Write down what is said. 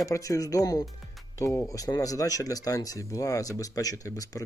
Я працюю з дому, то основна задача для станції була забезпечити безперебійну.